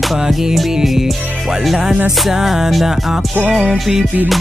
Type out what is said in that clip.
Pag-ibig. Wala na sana akong pipiliin.